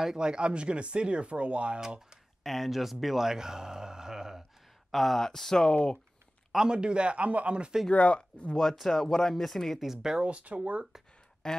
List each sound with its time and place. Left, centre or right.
0.0 s speech: centre
2.4 s speech: centre
4.9 s speech: centre
6.7 s speech: right
7.9 s speech: left
8.7 s speech: centre
9.8 s speech: centre
10.1 s speech: right
11.4 s speech: centre